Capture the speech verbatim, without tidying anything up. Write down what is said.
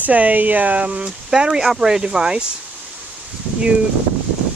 It's a um, battery-operated device. You